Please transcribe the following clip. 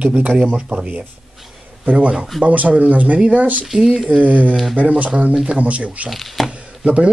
Multiplicaríamos por 10. Pero bueno, vamos a ver unas medidas y veremos realmente cómo se usa. Lo primero